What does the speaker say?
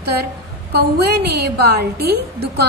उत्तर, कौए ने बाल्टी दुकान।